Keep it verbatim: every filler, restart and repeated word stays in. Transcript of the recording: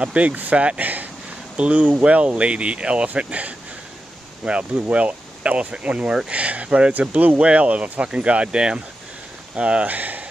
A big fat blue whale lady elephant. Well, blue whale elephant wouldn't work, but it's a blue whale of a fucking goddamn uh,